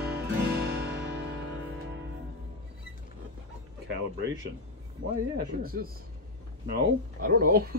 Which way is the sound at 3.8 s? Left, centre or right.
Right.